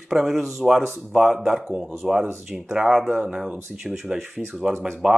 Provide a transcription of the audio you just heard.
Para a maioria dos usuários vá dar conta, usuários de entrada, né, no sentido de atividade física, usuários mais